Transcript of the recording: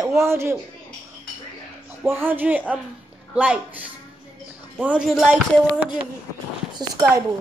100 likes. 100 likes and 100 subscribers.